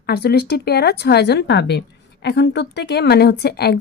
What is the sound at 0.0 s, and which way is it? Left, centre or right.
A woman's voice, left.